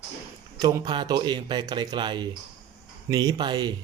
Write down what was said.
จงพาตัวเองไปไกลๆ หนีไป